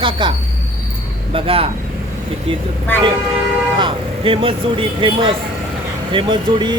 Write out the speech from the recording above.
काका बघा किती हा फेमस जोडी, फेमस फेमस जोडी.